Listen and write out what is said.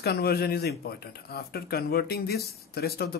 Conversion is important. After converting this, the rest of the